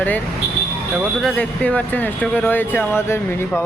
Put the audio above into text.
তো বন্ধুরা দেখতেই পাচ্ছেন স্টকে রয়েছে আমাদের মিনি পাওয়ার।